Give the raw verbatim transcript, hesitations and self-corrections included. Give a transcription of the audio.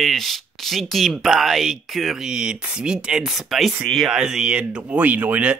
Chicky Pie Curry, Sweet and Spicy, also hier ruhig, Leute.